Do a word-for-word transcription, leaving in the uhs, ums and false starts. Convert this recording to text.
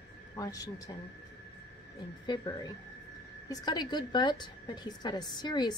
Washington in February. He's got a good butt, but he's got a serious